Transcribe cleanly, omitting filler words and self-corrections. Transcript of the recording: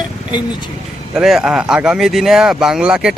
এই মিছিল। তাহলে আগামী দিনে বাংলাকে।